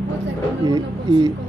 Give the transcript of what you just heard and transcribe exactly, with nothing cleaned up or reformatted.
Y, y,